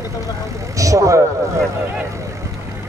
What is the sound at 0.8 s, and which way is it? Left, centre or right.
Vehicle, right.